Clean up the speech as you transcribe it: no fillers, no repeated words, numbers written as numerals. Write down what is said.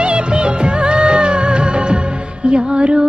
ಪ್ರೀತಿನ ಯಾರೋ.